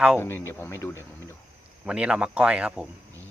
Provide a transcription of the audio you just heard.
นี่เดี๋ยวผมให้ดูเดี๋ยวผมให้ดู วันนี้เรามาก้อยครับผม